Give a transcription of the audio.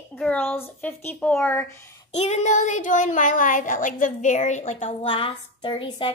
Girls 54. Even though they joined my live at like the very, like the last 30 seconds.